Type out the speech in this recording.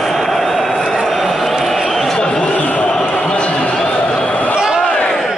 1番ゴールキーパー東出翼。